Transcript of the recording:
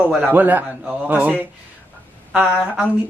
Wala. Wala pa naman. Oo, kasi ang